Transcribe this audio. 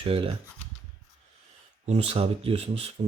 Şöyle. Bunu sabitliyorsunuz. Bunu